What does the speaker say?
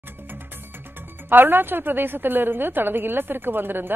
அருணாச்சல் பிரதேசத்திலிருந்து தனது இல்லத்திற்கு வந்திருந்த